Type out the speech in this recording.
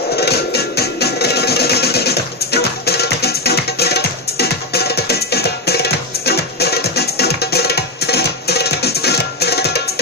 (no speech)